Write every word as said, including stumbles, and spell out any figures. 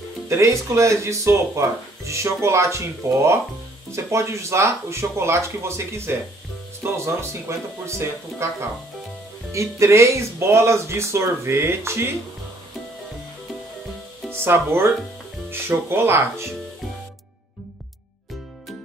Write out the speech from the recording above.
três colheres de sopa de chocolate em pó. Você pode usar o chocolate que você quiser. Estou usando cinquenta por cento cacau. E três bolas de sorvete sabor chocolate.